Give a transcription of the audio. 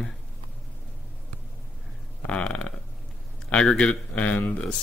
Aggregate and